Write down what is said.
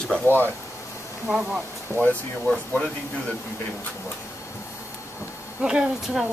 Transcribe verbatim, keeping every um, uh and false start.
Why? Why what? Why is he your worst? What did he do that you hate him so much? Look at it.